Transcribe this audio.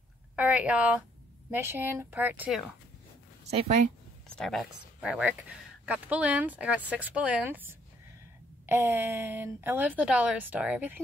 All right, y'all. Mission part 2. Safeway, Starbucks, where I work. Got the balloons. I got 6 balloons. And I love the dollar store. Everything.